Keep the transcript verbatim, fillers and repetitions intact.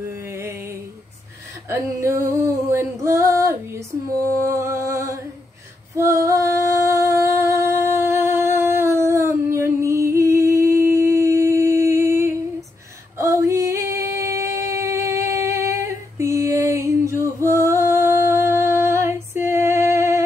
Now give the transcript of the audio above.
Breaks a new and glorious morn. Fall on your knees. Oh, hear the angel voices.